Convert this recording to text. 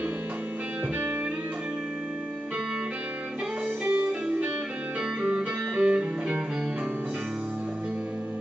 (no speech)